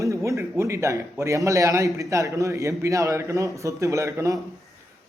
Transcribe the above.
ஊண்டிட்டாங்க. ஒரு எம்எல்ஏ ஆனால் இப்படித்தான் இருக்கணும், எம்பினா அவ்வளோ இருக்கணும், சொத்து இவ்வளோ இருக்கணும்.